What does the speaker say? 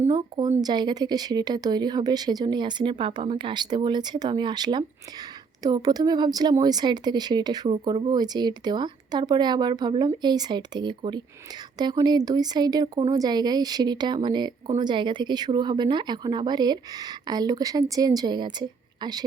কোন জায়গা থেকে সিঁড়িটা তৈরি হবে সেজন্য ইয়াসিনের পাপা আমাকে আসতে বলেছে, তো আমি আসলাম। তো প্রথমে ভাবছিলাম ওই সাইড থেকে সিঁড়িটা শুরু করব, ওই যে ইট দেওয়া, তারপরে আবার ভাবলাম এই সাইড থেকে করি। তো এখন এই দুই সাইডের কোনো জায়গায় সিঁড়িটা মানে কোনো জায়গা থেকে শুরু হবে না, এখন আবার এর লোকেশান চেঞ্জ হয়ে গেছে। আর।